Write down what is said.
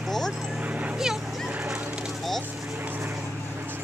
Forward. Heel. Halt.